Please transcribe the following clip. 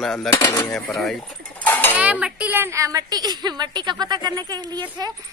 अंदर करनी है भराई। मट्टी का पता करने के लिए थे।